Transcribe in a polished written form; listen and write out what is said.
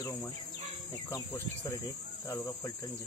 Roman, मुक्काम post सरडे, तालुका फलटण, जिल्हा.